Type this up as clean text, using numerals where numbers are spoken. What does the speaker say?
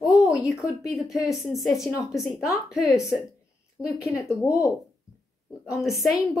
Or you could be the person sitting opposite that person, looking at the wall on the same